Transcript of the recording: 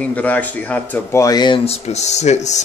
That I actually had to buy in.